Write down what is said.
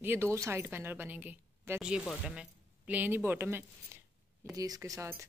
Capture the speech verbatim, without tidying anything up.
ये दो side panel बनेंगे। वैसे ये बॉटम है, प्लेन ही बॉटम है जी इसके साथ।